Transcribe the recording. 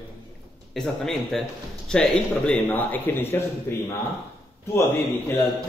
Esattamente. Cioè, il problema è che nel caso di prima tu avevi che la